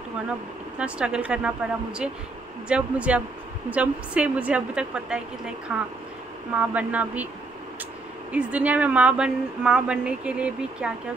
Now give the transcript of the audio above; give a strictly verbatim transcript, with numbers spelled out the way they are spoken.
हुआ ना, इतना स्ट्रगल करना पड़ा मुझे। जब मुझे अब जब से मुझे अभी तक पता है कि लाइक हाँ, माँ बनना भी, इस दुनिया में माँ बन माँ बनने के लिए भी क्या क्या।